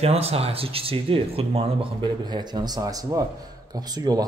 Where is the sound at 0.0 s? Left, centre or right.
Right.